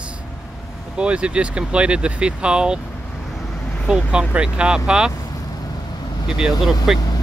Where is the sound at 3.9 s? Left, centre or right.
Centre.